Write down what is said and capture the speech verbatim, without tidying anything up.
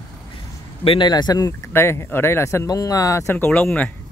Bên đây là sân, đây ở đây là sân bóng, sân cầu lông này.